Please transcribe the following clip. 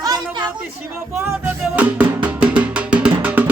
Ganapati Shibpad Dev.